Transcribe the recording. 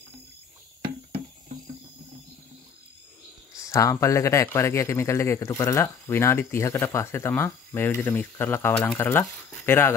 Sample එකට ඇක්වාරෙගියා chemical එක එකතු කරලා විනාඩි 30කට පස්සේ තමා මේ විදිහට මික්ස් කරලා කවලම් කරලා පෙරා.